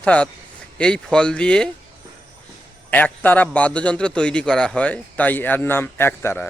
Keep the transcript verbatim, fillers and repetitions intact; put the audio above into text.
অর্থাৎ এই ফল দিয়ে একতারা বাদ্যযন্ত্র তৈরি করা হয়, তাই এর নাম একতারা।